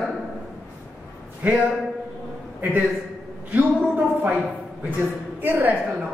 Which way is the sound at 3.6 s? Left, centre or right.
Right.